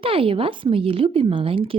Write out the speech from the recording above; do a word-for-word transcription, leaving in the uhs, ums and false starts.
Вітаю вас, мої любі маленькі.